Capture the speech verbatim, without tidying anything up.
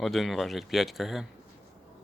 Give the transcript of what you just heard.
Один важить п'ять кілограмів.